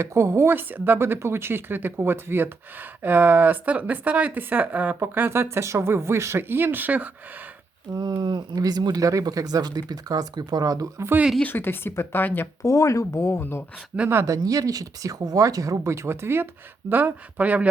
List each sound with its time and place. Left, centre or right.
0.0 s speech: right
7.9 s speech: right
11.4 s speech: left
12.6 s speech: left
14.3 s speech: right; by 17.7 s centre